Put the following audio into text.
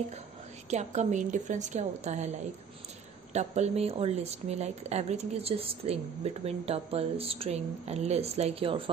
कि आपका main difference क्या होता है लाइक टपल में और लिस्ट में? Like everything is just string between tuple, string and list. Like your